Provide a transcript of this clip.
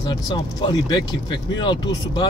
Znači, samo fali Bekim Fehmiu, ali tu su